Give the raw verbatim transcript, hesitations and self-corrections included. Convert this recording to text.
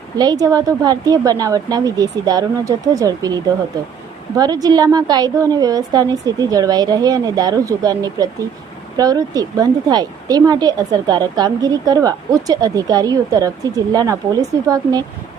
લઈ જવાતો ભારતીય બનાવટના વિદેશી દારૂનો જથ્થો ઝડપી લીધો હતો. ભરૂચ જિલ્લામાં કાયદો અને વ્યવસ્થાની સ્થિતિ જળવાઈ રહે અને દારૂ જુગારની પ્રતિ પ્રવૃત્તિ બંધ થાય તે માટે અસરકારક કામગીરી કરવા ઉચ્ચ અધિકારીઓ તરફથી જિલ્લાના પોલીસ વિભાગને.